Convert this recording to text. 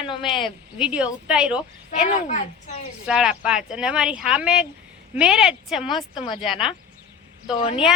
મેં વિડીયો ઉતાર્યો એનું 5:30. અને અમારી સામે મેરેજ છે મસ્ત મજાના, તો ન્યા.